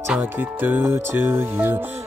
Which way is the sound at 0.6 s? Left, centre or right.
Right.